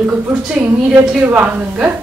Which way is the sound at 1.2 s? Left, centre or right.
Right.